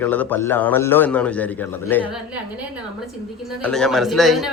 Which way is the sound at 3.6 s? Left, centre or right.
Centre.